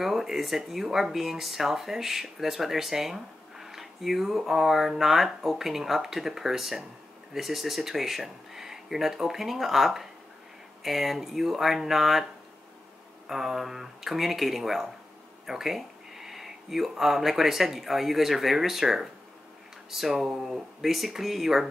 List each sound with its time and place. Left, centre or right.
0.0 s speech: centre
13.3 s speech: centre